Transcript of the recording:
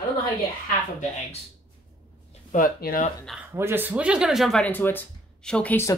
I don't know how to get half of the eggs. But, you know, nah, we're just gonna jump right into it. Showcase the